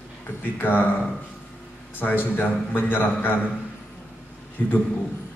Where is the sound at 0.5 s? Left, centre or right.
Left.